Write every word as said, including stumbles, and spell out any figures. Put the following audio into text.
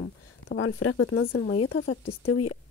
طبعا الفراخ بتنزل ميتها فبتستوي.